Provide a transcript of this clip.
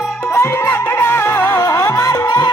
तरी लंगडा.